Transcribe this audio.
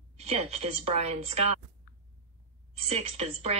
Fifth is Brian Scott. Sixth is Brandon.